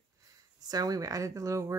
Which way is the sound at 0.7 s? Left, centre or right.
Right.